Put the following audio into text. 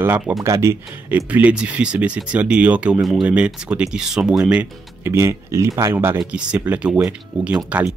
La pou ap gade, epi ledifis, ebyen se ti andeyò ke ou menm ou renmen, ti kote ki sonb ou renmen, ebyen li pa yon bagay ki senp lè ke ou wè ou gen yon kalite.